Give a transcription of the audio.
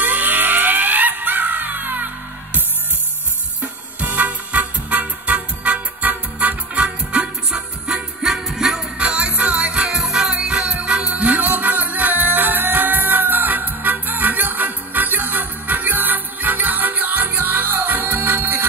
โยกย้ายสายเอวไปเลย โยกมาเลย โยกโยกโยกโยกโยกโยก